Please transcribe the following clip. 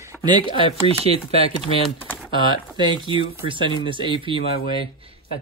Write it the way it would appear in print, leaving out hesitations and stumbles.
Nick, I appreciate the package, man. Thank you for sending this AP my way.